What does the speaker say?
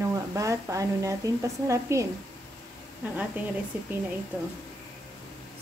Ano nga ba at paano natin pasarapin ang ating recipe na ito?